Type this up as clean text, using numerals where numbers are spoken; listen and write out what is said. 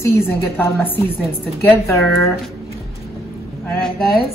Season, get all my seasonings together. All right, guys.